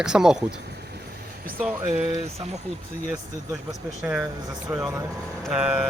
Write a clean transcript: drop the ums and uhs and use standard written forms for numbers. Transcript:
Jak samochód? Wiesz co, samochód jest dość bezpiecznie zestrojony.